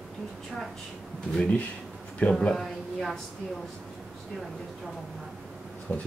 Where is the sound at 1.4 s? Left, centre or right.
Left.